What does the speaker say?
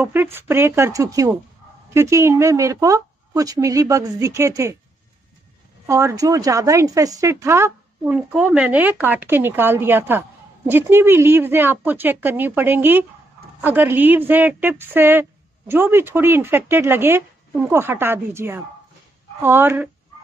Spray कर चुकी हूँ, क्योंकि इनमें मेरे को कुछ मिली बग्स दिखे थे और जो ज़्यादा इन्फेस्टेड था उनको मैंने काट के निकाल दिया था। जितनी भी लीव्स हैं आपको चेक करनी पड़ेंगी। अगर लीव्स हैं, टिप्स हैं, जो भी थोड़ी इन्फेक्टेड लगे उनको हटा दीजिए आप। और